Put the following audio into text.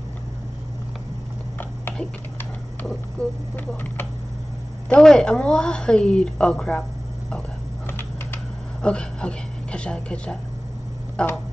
Hey, go, go, go, go. Do it! I'm wide! Oh crap. Okay. Okay, okay. Catch that, catch that. Oh.